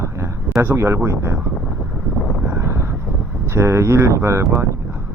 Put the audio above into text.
예, 계속 열고 있네요. 제1이발관입니다.